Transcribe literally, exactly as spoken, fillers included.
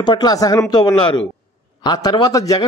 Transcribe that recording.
పట్ల అసహనంతో ఉన్నారు. ఆ తర్వాత జగన్.